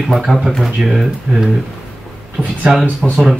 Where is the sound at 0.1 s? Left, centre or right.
Centre.